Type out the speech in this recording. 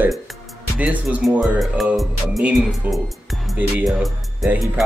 But this was more of a meaningful video that he probably